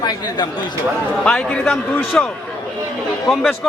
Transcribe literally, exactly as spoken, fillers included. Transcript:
পাইকারি দাম দুইশো। পাইকারি দাম দুইশো, কম বেশ।